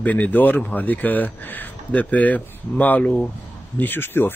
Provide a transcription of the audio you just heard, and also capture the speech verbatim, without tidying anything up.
Benidorm, adică de pe malul, nici nu știu, o